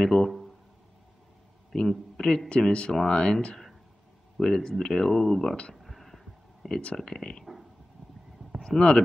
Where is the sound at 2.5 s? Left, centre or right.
Left.